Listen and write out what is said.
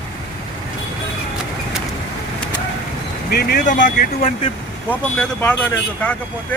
మీ మీద మాకు ఎటువంటి కోపం లేదు, బాధ లేదు. కాకపోతే.